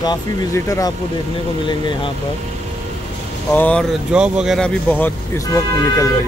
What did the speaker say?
काफ़ी विजिटर आपको देखने को मिलेंगे यहाँ पर और जॉब वगैरह भी बहुत इस वक्त निकल रही।